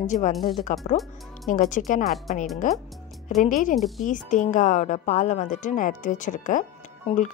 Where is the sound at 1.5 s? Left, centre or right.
Left.